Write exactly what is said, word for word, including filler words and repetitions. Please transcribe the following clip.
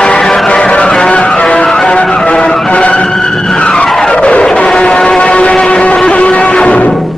(no speech)